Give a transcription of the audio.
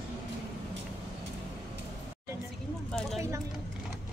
Sige na, bala. Okay lang yun.